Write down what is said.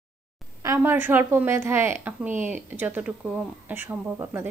আমার স্বল্প মেধায় আমি যতটুকু সম্ভব আপনাদের।